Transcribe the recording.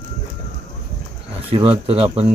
आशीर्वाद तर आपण.